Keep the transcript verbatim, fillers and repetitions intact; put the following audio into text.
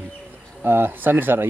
Samir sir.